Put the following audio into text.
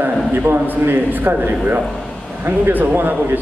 이번 승리 축하드리고요. 한국에서 응원하고 계신.